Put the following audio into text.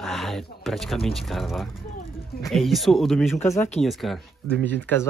Ah, é praticamente, cara, lá. É isso ou dormir junto com as vaquinhas, cara. Dormir junto com as